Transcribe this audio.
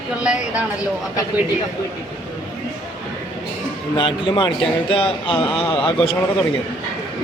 ഉള്ള ഇതാണല്ലോ ആ കപ്പ് കിട്ടി, കപ്പ് കിട്ടി. നാട്ടിൽ മാണിക്യങ്കലത്തെ ആഘോഷങ്ങളൊക്കെ തുടങ്ങിയോ?